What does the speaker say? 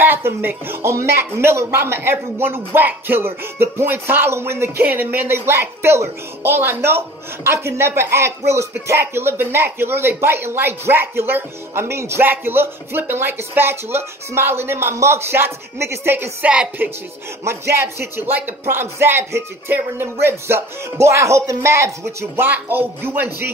Rhythmic. On Mac Miller, I'm a everyone who whack killer. The point's hollow in the cannon, man, they lack filler. All I know, I can never act realer. Spectacular vernacular, they biting like Dracula. I mean Dracula, flipping like a spatula. Smiling in my mug shots, niggas taking sad pictures. My jabs hit you like a prime zab hit you, tearing them ribs up. Boy, I hope the mabs with you. Y-O-U-N-G.